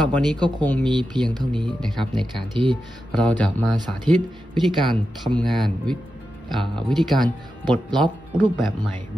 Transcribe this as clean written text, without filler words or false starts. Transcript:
วันนี้ก็คงมีเพียงเท่านี้นะครับในการที่เราจะมาสาธิตวิธีการทำงาน วิธีการปลดล็อกรูปแบบใหม่